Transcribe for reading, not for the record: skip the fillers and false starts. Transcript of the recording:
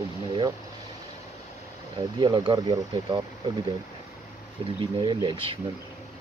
هنايا هادي la gare ديال القطار أكدال، هاد البناية اللي على الشمال.